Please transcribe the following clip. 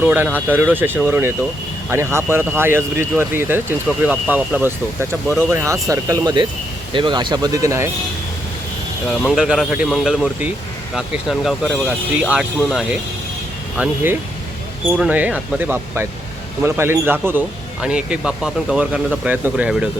Road आणि हा करिडो स्टेशनवरून येतो आणि हा परत हा यस ब्रिजवरती इथे चिंचपोकळी बाप्पा आपला बसतो. त्याच्याबरोबर हा सर्कलमध्येच हे बघा, अशा पद्धतीने आहे. हे बघा, मंगलकारासाठी मंगलमूर्ती राकेश नांदगावकर. हे बघा, श्री आर्ट्स म्हणून आहे आणि हे पूर्ण हे आतमध्ये बाप्पा आहेत. तुम्हाला पहिल्यांदा दाखवतो आणि एक एक बाप्पा आपण कव्हर करण्याचा प्रयत्न करू ह्या व्हिडिओतून.